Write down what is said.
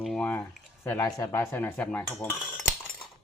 นัวใส่หลายแซ่บหลายใส่หน่อยแซ่บหน่อยครับผม